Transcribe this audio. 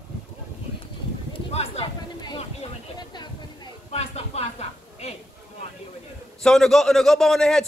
Pastor, Pastor, Pastor, hey, So unu go bow unu head.